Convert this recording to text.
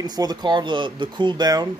For the car to cool down.